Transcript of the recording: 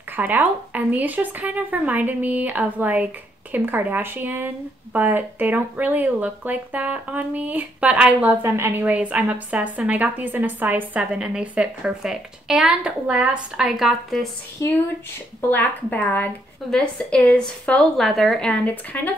cutout. And these just kind of reminded me of like Kim Kardashian, but they don't really look like that on me. But I love them anyways. I'm obsessed, and I got these in a size 7 and they fit perfect. And last, I got this huge black bag. This is faux leather and it's kind of